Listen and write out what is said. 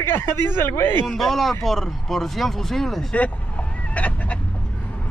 Dice el güey. $1 por 100 fusibles.